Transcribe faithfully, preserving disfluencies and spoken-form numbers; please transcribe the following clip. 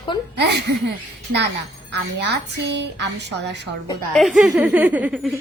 এখন। না না, আমি আছি, আমি সদা সর্বদা আছি।